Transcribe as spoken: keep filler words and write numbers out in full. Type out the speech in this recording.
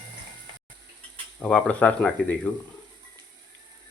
હવે આપણે છાશ નાખી દઈશું.